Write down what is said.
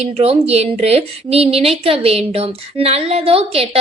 என்று நீ நினைக்க வேண்டும். நல்லதோ கெட்ட.